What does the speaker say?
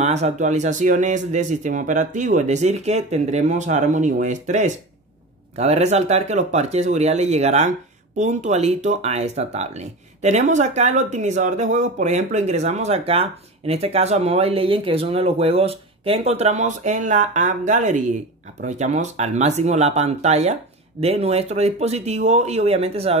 Más actualizaciones de sistema operativo, es decir que tendremos HarmonyOS 3. Cabe resaltar que los parches de seguridad le llegarán puntualito a esta tablet. Tenemos acá el optimizador de juegos, por ejemplo, ingresamos acá, en este caso a Mobile Legends, que es uno de los juegos que encontramos en la App Gallery. Aprovechamos al máximo la pantalla de nuestro dispositivo y obviamente sabemos